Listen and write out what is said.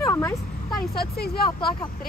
Mas tá aí, só de vocês verem a placa preta.